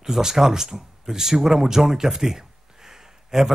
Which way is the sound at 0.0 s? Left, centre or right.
Centre.